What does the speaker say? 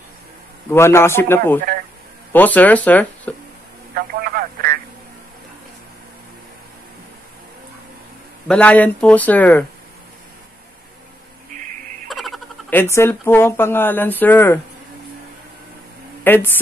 Gawa nakaship na po. Po, sir, sir. Saan po naka-address? Balayan po, sir. Edsel po ang pangalan, sir. Edsel.